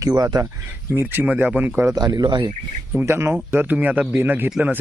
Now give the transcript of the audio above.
किंवा आता मिरचीमध्ये आपण करत आलेलो आहे. तर मित्रांनो, जर तुम्ही आता बेणं घेतलं नसेल.